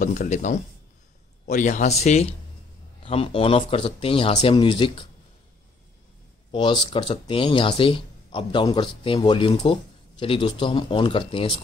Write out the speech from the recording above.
बंद कर लेता हूँ। और यहाँ से हम ऑन ऑफ कर सकते हैं, यहाँ से हम म्यूज़िक पॉज कर सकते हैं, यहाँ से अप डाउन कर सकते हैं वॉल्यूम को। चलिए दोस्तों हम ऑन करते हैं इसको।